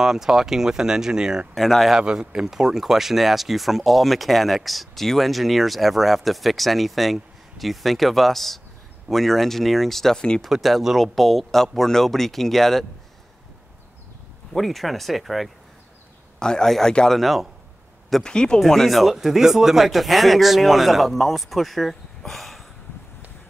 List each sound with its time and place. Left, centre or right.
0.0 s speech: centre
1.5 s speech: centre
2.0 s speech: centre
14.5 s speech: centre
16.3 s a man's voice: centre
17.1 s speech: centre
18.2 s a man's voice: centre
18.6 s speech: centre